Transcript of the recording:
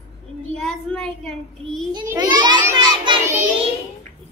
India is my country. India is my country.